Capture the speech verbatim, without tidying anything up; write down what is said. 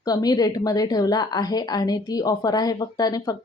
कमी रेटमध्ये ठेवला आहे आणि ती ऑफर आहे फक्त आणि फक्त.